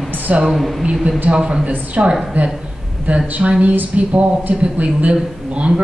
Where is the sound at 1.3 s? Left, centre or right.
Right.